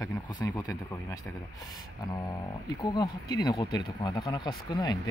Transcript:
先の小杉御殿とかも言いましたけど、遺構がはっきり残ってるところがなかなか少ないんで。